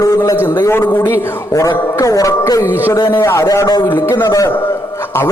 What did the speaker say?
എന്നുള്ള ചിന്തയോടുകൂടി ഉറക്കെ ഉറക്കെ ഈശ്വരനെ ആരാണോ വിളിക്കുന്നത്?